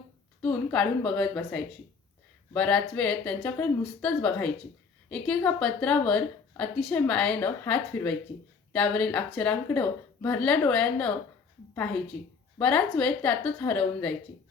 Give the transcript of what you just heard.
तून काढून बघत बसायची. बराच वेळ त्यांच्याकडे नुसतंच बघायची. एकेका पत्रावर अतिशय मायेनं हात फिरवायची. त्यावरील अक्षरांकडं भरल्या डोळ्यानं पाहायची. बराच वेळ त्यातच हरवून जायची.